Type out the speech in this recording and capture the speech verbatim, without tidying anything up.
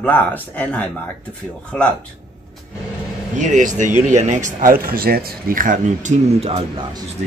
Blaast en hij maakt te veel geluid. Hier is de Julia Next uitgezet. Die gaat nu tien minuten uitblazen. Dus de